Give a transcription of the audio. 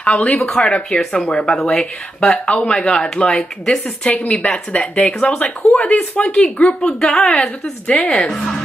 I'll leave a card up here somewhere, by the way. But oh my God, like this is taking me back to that day because I was like, who are these funky group of guys with this dance?